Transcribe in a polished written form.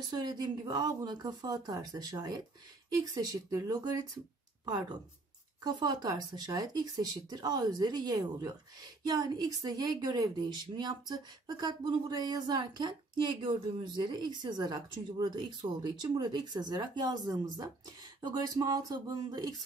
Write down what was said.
Söylediğim gibi a buna kafa atarsa şayet x eşittir logaritma, pardon, kafa atarsa şayet x eşittir a üzeri y oluyor. Yani x ile y görev değişimini yaptı. Fakat bunu buraya yazarken y gördüğümüz yere x yazarak, çünkü burada x olduğu için burada x yazarak yazdığımızda logaritma a tabanında x.